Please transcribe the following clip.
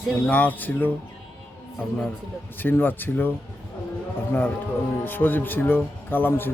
নাচ ছিল, আপনার সিনবাদ ছিল, আপনার সজীব ছিল, কালাম ছিল।